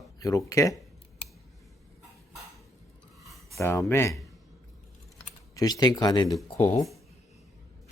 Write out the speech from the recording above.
이렇게. 그 다음에 조시탱크 안에 넣고.